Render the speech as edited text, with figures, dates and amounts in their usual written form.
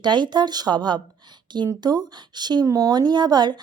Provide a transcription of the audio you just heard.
এটাই তার স্বভাব। কিন্তু সেই মনই আবার।